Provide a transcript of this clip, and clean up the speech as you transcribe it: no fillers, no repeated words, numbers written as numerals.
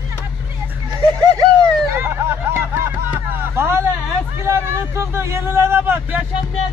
Bari eskiler unutuldu, yenilere bak, yaşanmayan.